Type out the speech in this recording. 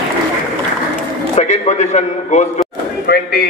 Second position goes to 20.